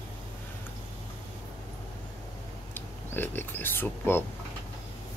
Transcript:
ये देखिए सुपर।